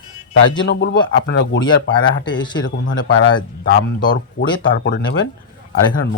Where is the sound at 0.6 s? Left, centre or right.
Left.